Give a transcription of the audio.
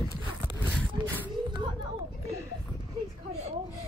Cut that off, please. Please cut it off.